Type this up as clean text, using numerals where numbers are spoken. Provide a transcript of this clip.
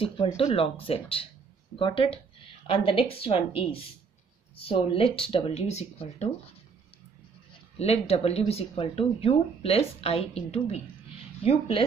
Equal to log z. Got it? And the next one is, so let w is equal to u plus I into v. U plus